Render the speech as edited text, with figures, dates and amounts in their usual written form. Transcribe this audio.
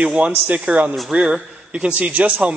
One sticker on the rear. You can see just how